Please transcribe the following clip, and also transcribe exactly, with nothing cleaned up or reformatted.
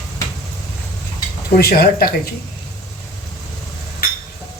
थोडीशी हळद टाकायची.